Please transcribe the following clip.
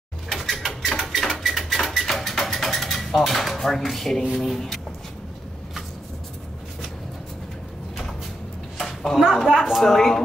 Oh, are you kidding me? Oh, not that silly.